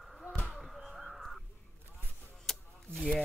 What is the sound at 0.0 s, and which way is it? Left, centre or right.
Basketball bounce, centre.